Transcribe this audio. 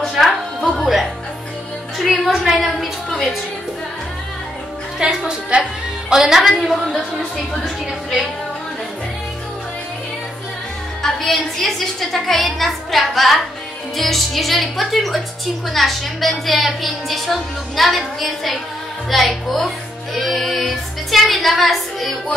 Łoża w ogóle. Czyli można je nawet mieć w powietrzu. W ten sposób, tak? One nawet nie mogą dotknąć tej poduszki, na której leżymy. A więc jest jeszcze taka jedna sprawa, gdyż jeżeli po tym odcinku naszym będzie 50 lub nawet więcej lajków, specjalnie dla Was.